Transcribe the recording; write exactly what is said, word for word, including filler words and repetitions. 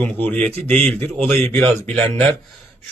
Cumhuriyeti değildir. Olayı biraz bilenler